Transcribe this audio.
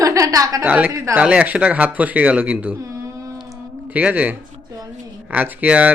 না, টাকাটা তাহলে তাড়াতাড়ি দাও। তাহলে 100 টাকা হাত ফসকে গেল কিন্তু। ঠিক আছে? জল নেই। আজকে আর।